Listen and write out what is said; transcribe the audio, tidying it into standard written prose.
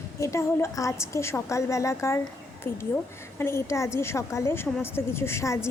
এটা হলো আজকে সকালবেলাকার ভিডিও, মানে এটা আজকে সকালে সমস্ত কিছু সাজিয়ে।